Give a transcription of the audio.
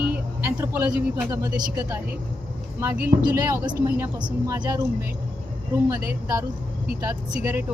Anthropology विभागामध्ये शिकत आहे. मागील जुलै ऑगस्ट महिन्यापासून माझ्या रूममेट रूममध्ये दारू पितात, सिगारेट.